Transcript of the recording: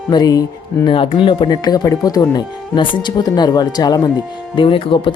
మరి అగ్నిలో పడినట్లుగా పడిపోతూ ఉన్నాయి, నశించిపోతున్నారు వాళ్ళు చాలామంది. దేవుని యొక్క గొప్ప.